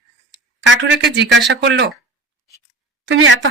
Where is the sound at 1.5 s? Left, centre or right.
Right.